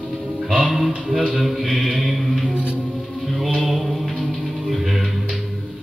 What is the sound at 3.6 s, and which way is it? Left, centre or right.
Music, centre.